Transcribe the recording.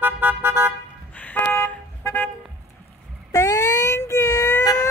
Thank you.